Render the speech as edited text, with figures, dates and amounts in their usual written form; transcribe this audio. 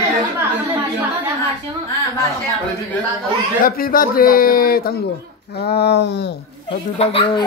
Happy birthday, tang lu. Happy birthday.